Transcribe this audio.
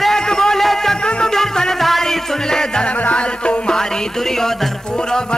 एक बोले चक्र भूषण धारी, सुन ले धर्मराज तुम्हारी, दुर्योधन पूरो।